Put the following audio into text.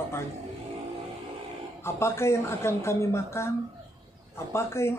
Pagi. Apakah yang akan kami makan? Apakah yang